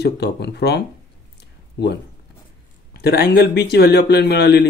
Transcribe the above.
शकतो आपण from one. तर अँगल बीची व्हॅल्यू आपल्याला मिळालेली.